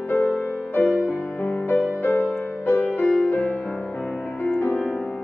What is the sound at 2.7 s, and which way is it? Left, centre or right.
Music, left.